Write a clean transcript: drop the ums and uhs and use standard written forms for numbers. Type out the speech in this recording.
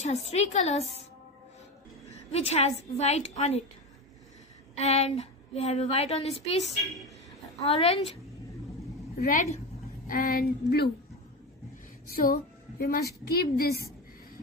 Has three colors, which has white on it, and we have a white on this piece, orange, red and blue. So we must keep this.